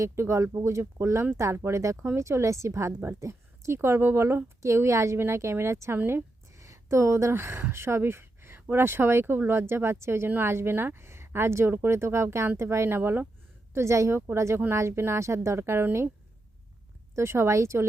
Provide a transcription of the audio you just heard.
একটু গল্প গুজব করলাম, তারপরে দেখো আমি চলে আসছি ভাত বাড়তে। কী করব বলো, কেউই আসবে না ক্যামেরার সামনে, তো ওরা সবাই খুব লজ্জা পাচ্ছে, ওই জন্য আসবে না। আর জোর করে তো কাউকে আনতে পারি না বলো। তো যাই হোক, ওরা যখন আসবে না, আসার দরকারও নেই, তো সবাই চলে।